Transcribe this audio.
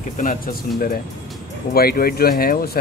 कितना अच्छा सुंदर है। वो वाइट वाइट जो है वो।